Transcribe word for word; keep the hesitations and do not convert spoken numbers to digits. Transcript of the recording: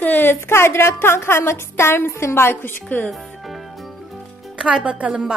Kız, kaydıraktan kaymak ister misin baykuş kız? Kay bakalım.